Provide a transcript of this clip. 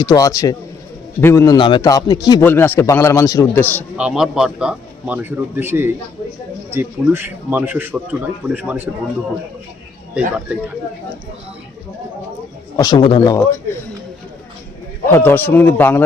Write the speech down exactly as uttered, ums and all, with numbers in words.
আছে বিভিন্ন নামে, তা আপনি কি বলবেন আজকে বাংলার মানুষের উদ্দেশ্যে? আমার বার্তা মানুষের উদ্দেশ্যে এই যে পুলিশ মানুষের শত্রু নয়, পুলিশ মানুষের বন্ধু হোক, এই বার্তাই থাকবে। অসংখ্য ধন্যবাদ। হ্যাঁ, দর্শক মণ্ডলী, বাংলা।